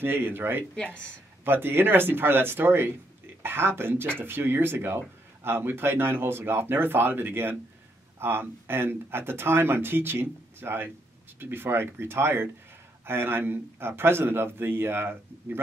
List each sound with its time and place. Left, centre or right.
0.0 s speech: right